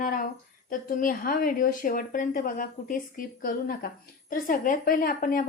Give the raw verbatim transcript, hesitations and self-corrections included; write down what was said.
आहोत. तर तुम्ही हा व्हिडिओ शेवटपर्यंत बघा, कुठे स्किप करू नका. तर सगळ्यात पहिले आपण या.